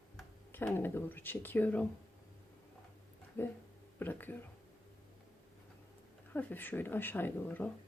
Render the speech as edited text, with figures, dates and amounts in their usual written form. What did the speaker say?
Kendime doğru çekiyorum ve bırakıyorum. Hafif şöyle aşağıya doğru.